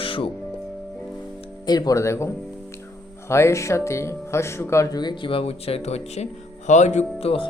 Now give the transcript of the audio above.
সুখ। এরপরে দেখো হয়ের সাথে হস্যকার যুগে কীভাবে উচ্চারিত হচ্ছে, হ যুক্ত।